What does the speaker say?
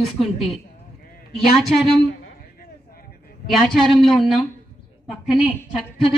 చూసుకుంటే యాచారంలో ఉన్నాం. పక్కనే చక్కగా.